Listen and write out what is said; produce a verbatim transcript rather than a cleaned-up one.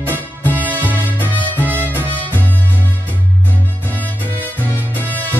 (no speech)